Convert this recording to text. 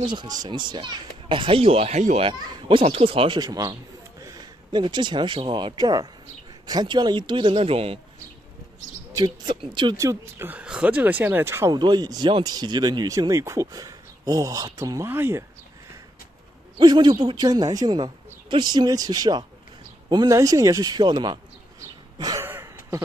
的是很神奇。哎，还有啊，还有哎，我想吐槽的是什么？那个之前的时候啊，这儿还捐了一堆的那种，就和这个现在差不多一样体积的女性内裤，我的妈耶！为什么就不捐男性的呢？这是性别歧视啊！我们男性也是需要的嘛。